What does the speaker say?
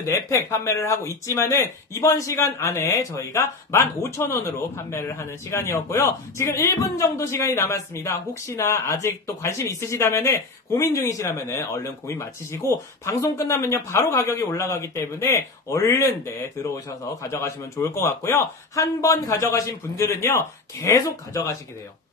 4팩 판매를 하고 있지만은 이번 시간 안에 저희가 15,000원으로 판매를 하는 시간이었고요. 지금 1분 정도 시간이 남았습니다. 혹시나 아직도 관심 있으시다면은 고민 중이시라면은 얼른 고민 마치시고 방송 끝나면요 바로 가격이 올라가기 때문에 얼른 들어오셔서 가져가시면 좋을 것 같고요. 한 번 가져가신 분들은요 계속 가져가시게 돼요.